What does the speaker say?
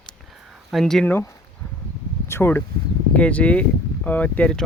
અંજીરનો છોડ કે જે અત્યારે.